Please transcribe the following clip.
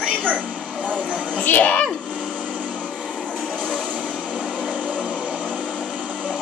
Yeah!